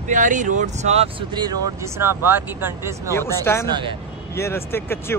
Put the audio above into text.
प्यारी रोड, साफ सुथरी रोड, जिस तरह बाहर की कंट्रीज में होता है, इस तरह का है। ये रास्ते कच्चे।